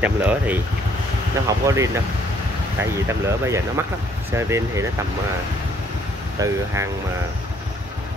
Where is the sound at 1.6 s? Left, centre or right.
Centre.